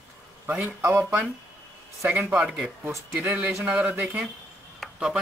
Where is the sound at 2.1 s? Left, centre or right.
Right.